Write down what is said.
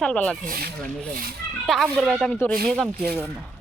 বিশালবেলা থেকে। তা আমগর বাড়িতে আমি তোরে নিয়ে যাম কি জন্য?